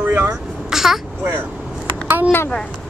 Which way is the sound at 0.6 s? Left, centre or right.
Centre.